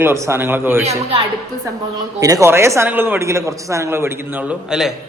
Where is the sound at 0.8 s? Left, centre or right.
Right; by 4.9 s centre.